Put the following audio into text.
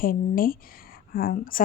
ಎಣ್ಣೆ.